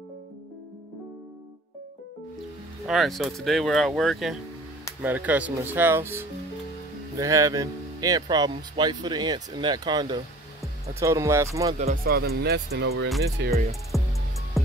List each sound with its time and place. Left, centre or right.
2.9 s speech: centre
11.8 s speech: right
13.4 s speech: right
13.9 s music: centre